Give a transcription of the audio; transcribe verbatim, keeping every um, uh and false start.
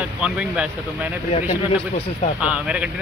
Ongoing batch था, तो मैंने प्रिपरेशन में कुछ प्रोसेस था। हाँ, मेरा।